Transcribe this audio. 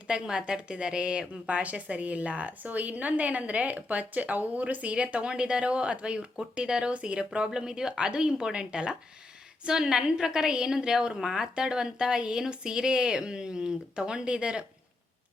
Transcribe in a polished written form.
ಮಾತಾಡ್ತಿದ್ದಾರೆ, ಭಾಷೆ ಸರಿ ಇಲ್ಲ. ಸೊ ಇನ್ನೊಂದೇನೆಂದರೆ, ಅವರು ಸೀರೆ ತೊಗೊಂಡಿದ್ದಾರೋ ಅಥವಾ ಇವ್ರು ಕೊಟ್ಟಿದ್ದಾರೋ, ಸೀರೆ ಪ್ರಾಬ್ಲಮ್ ಇದೆಯೋ ಅದು ಇಂಪಾರ್ಟೆಂಟ್ ಅಲ್ಲ. ಸೊ ನನ್ನ ಪ್ರಕಾರ ಏನು ಅಂದರೆ, ಅವ್ರು ಮಾತಾಡುವಂತಹ ಏನು ಸೀರೆ ತೊಗೊಂಡಿದ್ದಾರೆ.